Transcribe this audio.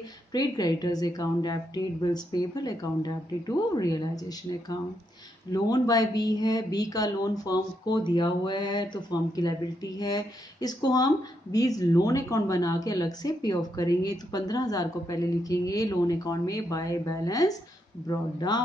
Trade creditors account debited, bills payable account debited to realisation account. Loan by B है, B का loan firm को दिया हुआ है तो फर्म की लायबिलिटी है, इसको हम बीज लोन अकाउंट बना के अलग से पे ऑफ करेंगे। तो 15,000 को पहले लिखेंगे लोन अकाउंट में by balance brought down.